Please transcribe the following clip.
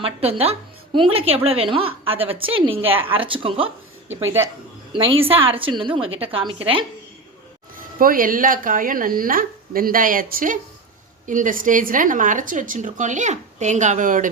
மட்டும்தான். உங்களுக்கு எவ்வளோ வேணுமோ அதை வச்சு நீங்கள் அரைச்சிக்கோங்க. இப்போ இதை நைஸாக அரைச்சின்னு வந்து உங்ககிட்ட காமிக்கிறேன். இப்போது எல்லா காயும் நல்லா வெந்தாயாச்சு. இந்த ஸ்டேஜில் நம்ம அரைச்சி வச்சுட்டுருக்கோம் இல்லையா தேங்காவோட.